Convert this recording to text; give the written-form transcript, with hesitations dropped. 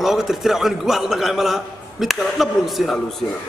Looga tirtiraa cunug, wax la dhaqaayo ma laha, mid kale dhab lagu siinaa. Lagu siinaa.